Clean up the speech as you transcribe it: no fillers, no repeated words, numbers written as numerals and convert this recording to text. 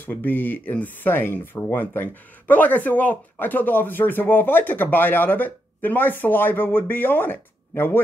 Would be insane, for one thing. But like I said, well, I told the officer, I said, well, if I took a bite out of it, then my saliva would be on it. Now,